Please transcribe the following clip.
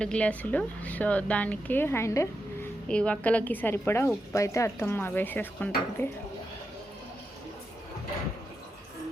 గ్లాసులు. సో దానికి అండ్ ఈ వక్కలకి సరిపడా ఉప్పు అయితే అత్తమ్మ వేసేసుకుంటుంది.